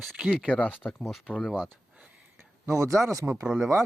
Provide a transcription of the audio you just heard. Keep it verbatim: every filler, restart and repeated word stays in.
Скільки раз так можеш проливати? Ну от зараз ми проливали.